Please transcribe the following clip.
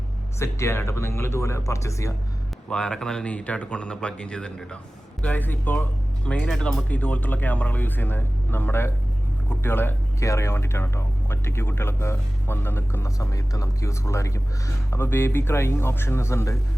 Set ചെയ്യാനായിട്ട്. അപ്പോൾ നിങ്ങൾ ഇതുപോലെ പർച്ചേസ് ചെയ്യുക. വയറൊക്കെ നല്ല നീറ്റായിട്ട് കൊണ്ടുവന്ന് പ്ലഗ് ഇൻ ചെയ്തിട്ടുണ്ട് കേട്ടോ. ഗൈസ്, ഇപ്പോൾ മെയിനായിട്ട് നമുക്ക് ഇതുപോലത്തുള്ള ക്യാമറകൾ യൂസ് ചെയ്യുന്നത് നമ്മുടെ കുട്ടികളെ കെയർ ചെയ്യാൻ വേണ്ടിയിട്ടാണ് കേട്ടോ. ഒറ്റയ്ക്ക് കുട്ടികളൊക്കെ വന്ന് നിൽക്കുന്ന സമയത്ത് നമുക്ക് യൂസ്ഫുൾ ആയിരിക്കും. അപ്പോൾ baby crying options ഉണ്ട്.